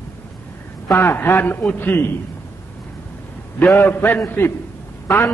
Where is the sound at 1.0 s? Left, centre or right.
Left.